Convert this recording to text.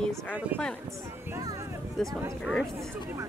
These are the planets. This one's Earth.